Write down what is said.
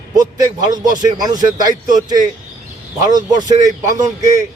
প্রত্যেক ভারতবর্ষের মানুষের দায়িত্ব হচ্ছে ভারতবর্ষের এই বাঁধনকে।